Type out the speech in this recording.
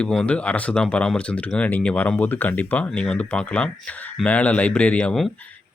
இப்போ வந்து அரசு தான் பராமரித்து வந்துருக்காங்க. நீங்கள் வரும்போது கண்டிப்பாக நீங்கள் வந்து பார்க்கலாம். மேலே லைப்ரரியாகவும்.